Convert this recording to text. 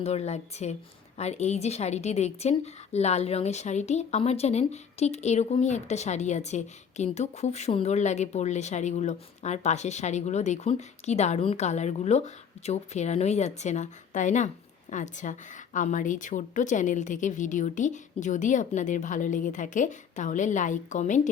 সুন্দর লাগছে। আর এই যে শাড়িটি দেখছেন, লাল রঙের শাড়িটি, আমার জানেন ঠিক এরকমই একটা শাড়ি আছে, কিন্তু খুব সুন্দর লাগে পরলে শাড়িগুলো। আর পাশের শাড়িগুলো দেখুন কি দারুণ কালারগুলো, চোখ ফেরানোই যাচ্ছে না, তাই না? আচ্ছা, আমার এই ছোট্ট চ্যানেল থেকে ভিডিওটি যদি আপনাদের ভালো লেগে থাকে তাহলে লাইক, কমেন্ট।